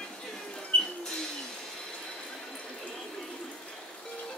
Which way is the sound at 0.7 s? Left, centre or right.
Left.